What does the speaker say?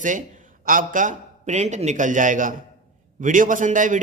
से आपका प्रिंट निकल जाएगा। वीडियो पसंद आए वीडियो।